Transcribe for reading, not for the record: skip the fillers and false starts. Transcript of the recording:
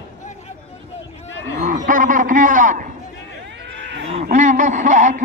ضربة ركنية لمصلحة.